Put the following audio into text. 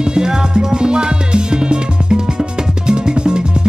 We are from one nation.